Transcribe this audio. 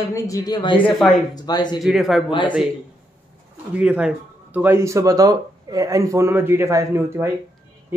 नहीं, GTA GTA 5, GTA 5 बोल रहा था ये, GTA 5। तो गाइस इसको बताओ, इन फ़ोनों में GTA 5 नहीं होती भाई।